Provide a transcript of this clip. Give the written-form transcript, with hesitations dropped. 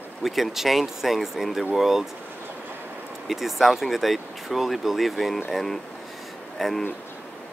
We can change things in the world. It is something that I truly believe in, and.